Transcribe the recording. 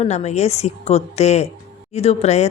ನಮಗೆ ಸಿಕ್ಕುತ್ತೆ. ಇದು ಪ್ರಯತ್ನ.